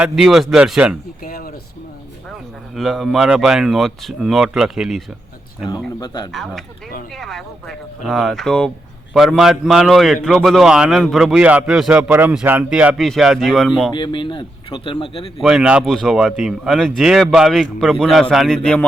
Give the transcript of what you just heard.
દિવસ દર્શન. એ કયા વર્ષમાં? મારા પાસે નોટ લખેલી છે એમાં. અમને બતાવજો. હા, તો પરમાત્માનો એટલો બધો આનંદ પ્રભુએ આપ્યો છે, પરમ શાંતિ આપી છે આ જીવનમાં. 2 મહિના 76માં કરી હતી. કોઈ ના પૂછો વાત એમ. અને જે ભાવિક પ્રભુના સાનિધ્યમાં.